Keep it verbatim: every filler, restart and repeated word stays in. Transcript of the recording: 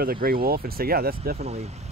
The gray wolf and say, yeah, that's definitely.